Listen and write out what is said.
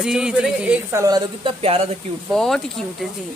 जी जी जी। 1 साल वाला तो कितना प्यारा था, क्यूट, बहुत ही क्यूट है जी।